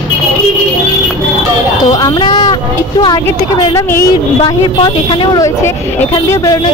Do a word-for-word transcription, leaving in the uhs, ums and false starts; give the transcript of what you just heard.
তো আমরা একটু আগে থেকে বেরোলাম, এই বাহির পথ এখানেও রয়েছে, এখান দিয়ে বেরোনো।